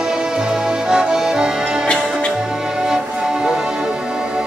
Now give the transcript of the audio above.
(no speech)